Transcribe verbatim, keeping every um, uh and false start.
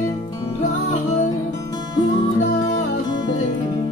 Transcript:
रहर हुँदा हुँदै।